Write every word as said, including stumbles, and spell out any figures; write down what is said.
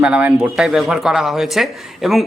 Melamine বোর্ডটাই ব্যবহার করা হয়েছে এবং।